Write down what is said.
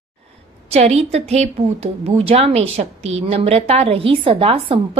चरित थे पूत, भुजा में शक्ति, नम्रता रही सदा संपत्ति।